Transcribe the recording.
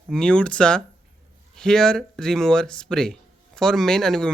न्यूडचा hair remover spray for men आणि women.